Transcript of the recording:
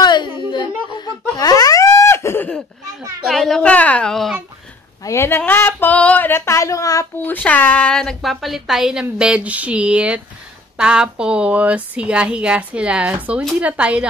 Ah! Talo ka. Oh. Ayan na nga po. Natalo nga po siya. Nagpapalit tayo ng bedsheet. Tapos, higa-higa sila. So, hindi na tayo.